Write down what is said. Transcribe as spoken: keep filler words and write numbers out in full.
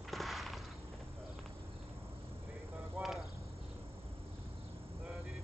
Trenta quaranta. Thirty.